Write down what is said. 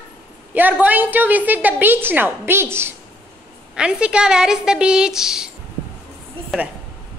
You are going to visit the beach now. Beach. Ansika, where is the beach?